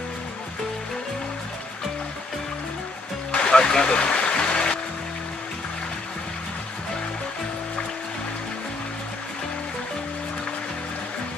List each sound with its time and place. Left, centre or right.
3.3 s music: left